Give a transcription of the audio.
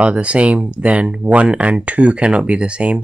Are the same, then 1 and 2 cannot be the same.